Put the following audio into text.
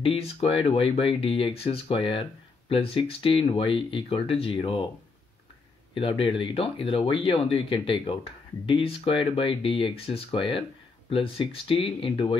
D squared y by dx square plus 16y equal to 0. இதை அப்படியே எழுதிக்கிட்டோம். இதில் ஒய்யை வந்து you can take out. D squared by dx square plus 16 into y.